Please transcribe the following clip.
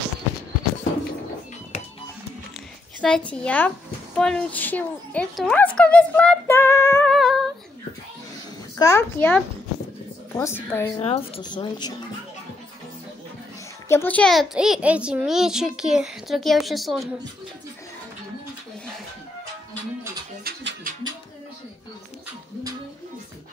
Кстати, я получил эту маску бесплатно. Как я просто поиграл в тусончик. Я получаю и эти мечики, только я очень сложно.